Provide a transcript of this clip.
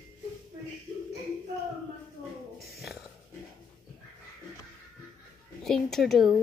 Thing to do.